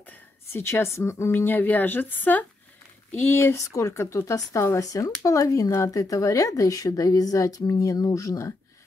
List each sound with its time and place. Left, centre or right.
0.5 s a woman's voice: left
3.5 s speech: left